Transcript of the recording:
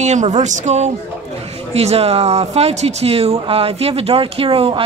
Reverse Skull. He's a 5/2/2. If you have a Dark Hero